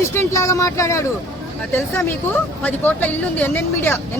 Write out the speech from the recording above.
Assistant లాగా మాట్లాడాడు. తెలుసా మీకు? 10 కోట్ల ఇల్లు ఉంది ఎన్ఎన్ మీడియా.